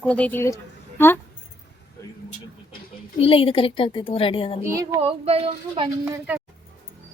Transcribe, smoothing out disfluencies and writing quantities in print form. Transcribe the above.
ಹಾಂ, ಇಲ್ಲ, ಇದು ಕರೆಕ್ಟ್ ಆಗ್ತೈತೆ, ರೆಡಿ ಆಗಲ್ಲ. ಈಗ ಹೋಗಿ ಬರೋನು ಬಂದ್ಮೇಲೆ.